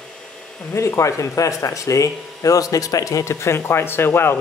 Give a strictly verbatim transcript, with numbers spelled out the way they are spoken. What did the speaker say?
I'm really quite impressed actually. I wasn't expecting it to print quite so well.